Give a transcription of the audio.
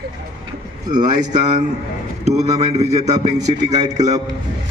Rajasthan tournament विजेता pink city kite club.